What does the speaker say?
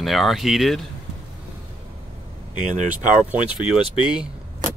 And they are heated, and there's power points for USB.